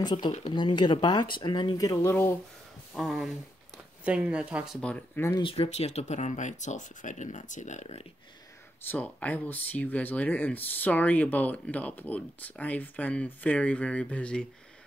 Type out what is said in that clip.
And then you get a box, and then you get a little thing that talks about it. And then these grips you have to put on by itself, if I did not say that already. So I will see you guys later, and sorry about the uploads. I've been very, very busy.